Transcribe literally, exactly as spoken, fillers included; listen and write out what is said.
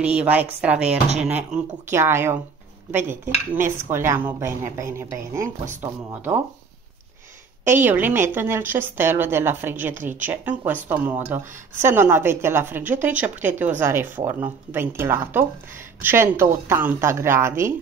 Oliva extravergine, un cucchiaio. Vedete? Mescoliamo bene bene bene in questo modo e io li metto nel cestello della friggitrice in questo modo. Se non avete la friggitrice potete usare il forno ventilato, centottanta gradi.